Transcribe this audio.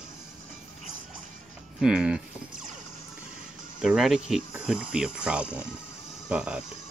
The Raticate could be a problem, but...